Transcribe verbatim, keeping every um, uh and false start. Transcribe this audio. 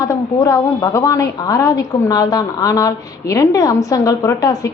மாதம் பூராவும் பகவானை ஆராதிக்கும் நாள்தான். ஆனால் இரண்டு அம்சங்கள் புரட்டாசி.